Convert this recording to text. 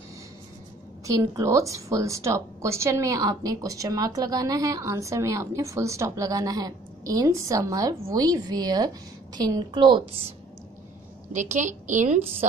Thin clothes, full stop. Question में आपने question mark लगाना है, आंसर में आपने फुल स्टॉप लगाना है। In summer we wear thin clothes. देखें, इन।